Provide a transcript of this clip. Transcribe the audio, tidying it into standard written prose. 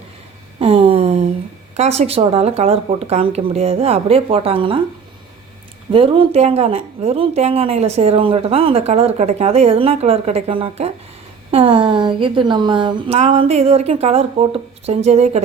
Caustic சோடாவில் colour போட்டு காமிக்க முடியாது. அப்படியே போட்டாங்கன்னா வெறும் தேங்காய் எண்ணெயில் செய்கிறவங்ககிட்ட தான் அந்த கலர் கிடைக்கும். அது எதுனா கலர் கிடைக்கும்னாக்கா இது நம்ம நான் வந்து இது வரைக்கும் கலர் போட்டு செஞ்சதே கிடையாது.